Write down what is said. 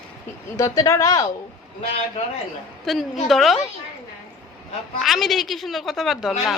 ধরতে ডরাও? না, ডরায় না। তো ধরো, আমি দেখি কি সুন্দর কতবার ধরলাম।